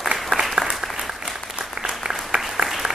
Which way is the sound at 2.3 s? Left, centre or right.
Right.